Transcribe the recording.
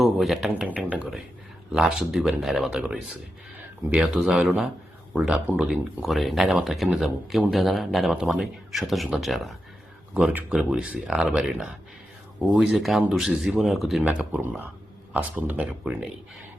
ওই যে tongue tongue tongue tongue করে। লাস্টের দুইবারে নাইরা মাথা করে হয়েছে। বিয়া তো যাওয়া হলো না, উল্টা 15 দিন ঘরে নাইরা মাথা কেমনে যাবো, কেমন দেখা যায় না। নাইরা মাথা মানে শয়তান শয়তান চেহারা। ঘরে চুপ করে বলেছি, আর বাইরে না। ওই যে কান ধরছি, জীবনে আর কোনদিন মেকআপ করুম না, আজ পর্যন্ত মেকআপ করি নাই।